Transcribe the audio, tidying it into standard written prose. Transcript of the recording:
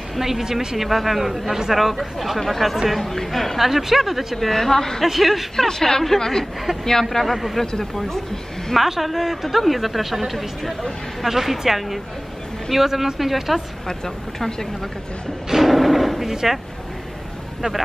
No i widzimy się niebawem, może za rok, w przyszłe wakacje. No ale że przyjadę do ciebie. Ja cię już proszę. Myślałam, że nie mam prawa powrotu do Polski. Masz, ale to do mnie zapraszam oczywiście. Masz oficjalnie. Miło ze mną spędziłaś czas? Bardzo. Poczułam się jak na wakacjach. Widzicie? Dobra.